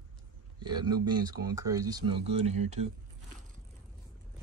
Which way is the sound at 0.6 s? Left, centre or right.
Centre.